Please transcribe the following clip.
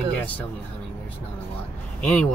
In Gastonia, honey, there's not a lot. Anyway.